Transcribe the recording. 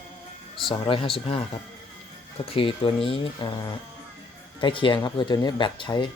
255 ครับ ก็คือตัวนี้ ใกล้เคียงครับคือตัวนี้แบตใช้